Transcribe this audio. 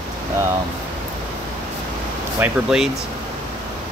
Wiper blades.